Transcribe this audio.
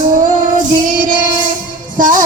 ગુરુજી રે.